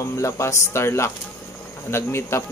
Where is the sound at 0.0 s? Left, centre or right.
Left.